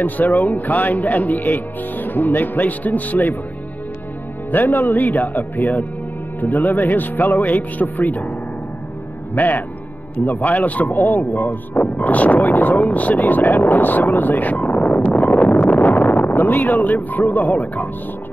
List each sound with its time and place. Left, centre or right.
0.0 s speech: left
4.5 s speech: left
9.3 s speech: left